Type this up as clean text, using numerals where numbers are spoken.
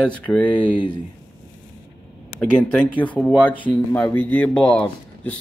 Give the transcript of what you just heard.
That's crazy. Again, thank you for watching my video blog. Just